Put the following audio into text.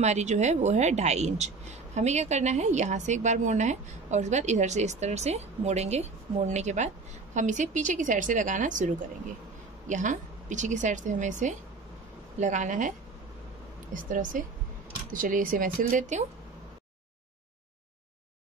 हमारी जो है वो है 2.5 इंच। हमें क्या करना है, यहाँ से एक बार मोड़ना है और उसके बाद इधर से इस तरह से मोड़ेंगे। मोड़ने के बाद हम इसे पीछे की साइड से लगाना शुरू करेंगे। यहाँ पीछे की साइड से हमें इसे लगाना है इस तरह से। तो चलिए इसे मैं सिल देती हूँ।